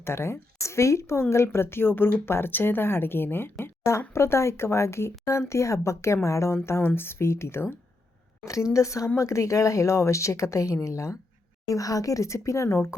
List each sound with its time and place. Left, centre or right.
0.0 s a woman's voice: left
8.4 s speech: left